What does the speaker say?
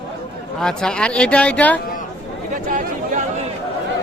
আচ্ছা, আর এটা এটা?